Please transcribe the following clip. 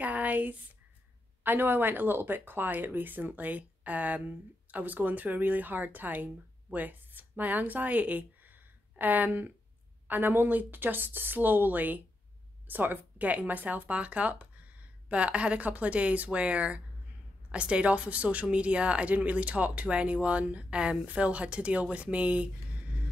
Guys, I know I went a little bit quiet recently. I was going through a really hard time with my anxiety. And I'm only just slowly sort of getting myself back up. But I had a couple of days where I stayed off of social media. I didn't really talk to anyone. Phil had to deal with me.